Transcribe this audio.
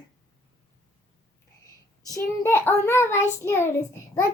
Şimdi ona başlıyoruz.